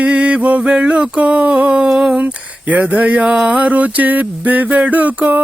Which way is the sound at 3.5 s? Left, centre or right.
Right.